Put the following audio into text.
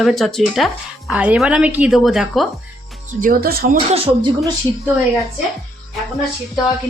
হবে চচ্চড়িটা। আর এবার আমি কি দেবো দেখো, যেহেতু সমস্ত সবজিগুলো সিদ্ধ হয়ে গেছে, এখন আর সিদ্ধ হওয়া।